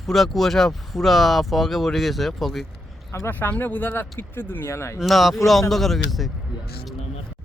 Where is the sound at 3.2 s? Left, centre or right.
Left.